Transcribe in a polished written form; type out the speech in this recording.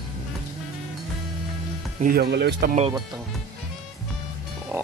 Iya, ngelih wis temel weteng.